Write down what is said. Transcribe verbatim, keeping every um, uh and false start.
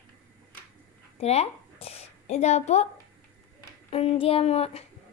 Tre. E dopo andiamo.